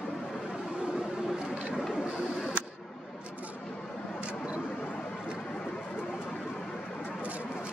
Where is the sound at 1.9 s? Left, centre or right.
Centre.